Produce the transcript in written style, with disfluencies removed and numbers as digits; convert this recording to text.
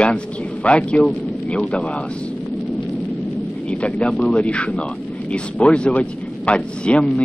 Гигантский факел не удавалось. И тогда было решено использовать подземные.